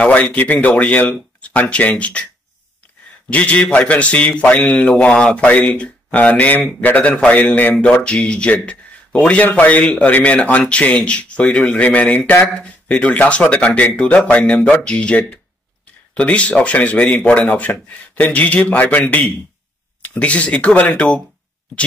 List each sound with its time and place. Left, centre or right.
0.0 s speech: centre
3.3 s speech: centre